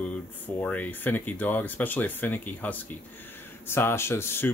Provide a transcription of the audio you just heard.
For a finicky dog, especially a finicky husky. Sasha's super.